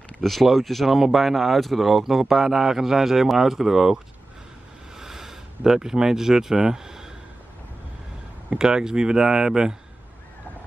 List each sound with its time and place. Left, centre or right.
0.2 s speech: centre
8.5 s speech: centre